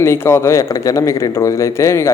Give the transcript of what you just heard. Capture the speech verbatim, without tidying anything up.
Leak అవ్వదు ఎక్కడికైనా మీకు రెండు రోజులు అయితే. మీకు.